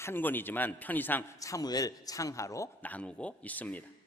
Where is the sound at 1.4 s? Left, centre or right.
Left.